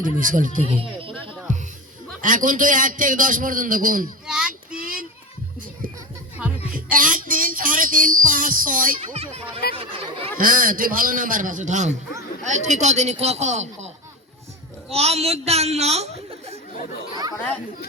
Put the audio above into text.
দিবি স্কুল থেকে। এখন তুই 1 থেকে 10 পর্যন্ত কোন? 1 3 1 3 3.5 5 6। হ্যাঁ, তুই ভালো নাম্বার পাচ্ছ, থাম। এই, তুই কদিনই ক ক ক। ক মধ্যাহ্ন।